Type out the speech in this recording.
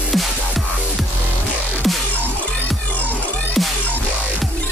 Just a little hiccup causing a lot of problems in the second.